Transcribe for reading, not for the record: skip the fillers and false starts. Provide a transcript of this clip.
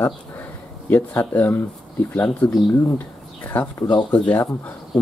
Jetzt hat die Pflanze genügend Kraft oder auch Reserven, um